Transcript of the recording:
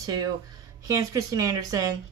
To Hans Christian Andersen.